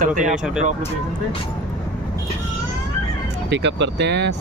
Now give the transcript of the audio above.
चलते हैं drop location पे, पिकअप करते हैं।